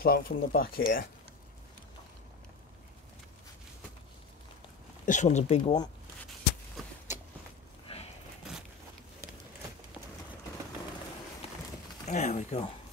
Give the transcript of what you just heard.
Plant from the back here. This one's a big one. There we go.